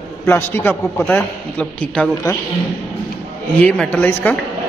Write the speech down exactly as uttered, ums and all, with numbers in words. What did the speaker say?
Plastic आपको पता है मतलब ठीक ठाक होता है। ये मेटल है इसका।